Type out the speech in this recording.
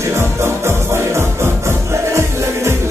Lekker ding, lekker ding.